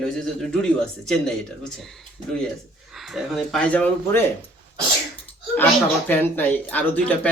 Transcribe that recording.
ওই যে ডুরিও আছে, চেন্নাই এটা, বুঝছেন, ডুরি আছে। এখন এই পায়জামার উপরে আর তো আমার প্যান্ট নাই, আরো দুইটা।